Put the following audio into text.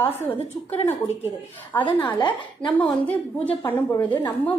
காசு வந்து சுக்கிரனை குறிக்குது. அதனால் நம்ம வந்து பூஜை பண்ணும் பொழுது நம்ம